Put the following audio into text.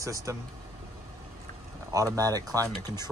System, automatic climate control.